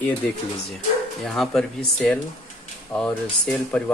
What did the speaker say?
ये देख लीजिए, यहाँ पर भी सेल और सेल परिवार।